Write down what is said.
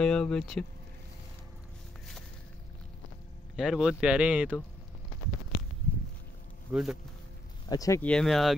बच्चे यार बहुत प्यारे हैं ये तो। गुड, अच्छा किया मैं आ।